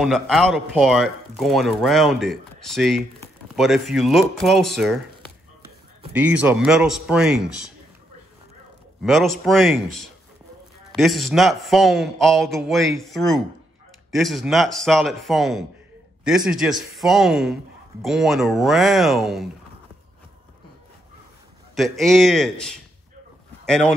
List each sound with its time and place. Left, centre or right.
0.0 s a man's voice: centre
9.0 s a man's voice: centre
21.7 s a man's voice: centre